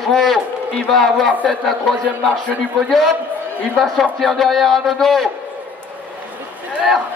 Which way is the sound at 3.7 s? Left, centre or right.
Centre.